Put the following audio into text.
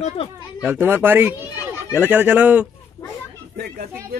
चल तुम्हार पारी, चलो, चलो, चलो।